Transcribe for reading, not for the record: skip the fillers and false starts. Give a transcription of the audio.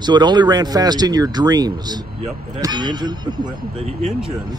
So it only ran fast in your dreams. Yep, it had the engine, but the engine.